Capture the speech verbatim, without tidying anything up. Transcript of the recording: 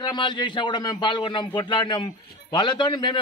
కార్యక్రమాలు చేసినా కూడా మేము పాల్గొన్నాం, కొట్లాడినాం. వాళ్ళతో మేమే.